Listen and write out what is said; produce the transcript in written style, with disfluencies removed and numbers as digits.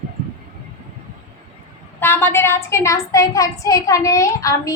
তা আমাদের আজকে নাস্তায় থাকছে এখানে আমি।